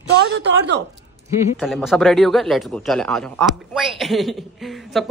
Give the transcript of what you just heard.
तोड़ दो, तोड़ दो। चले सब रेडी हो गए, let's go. चले आ जाओ आप। सबको।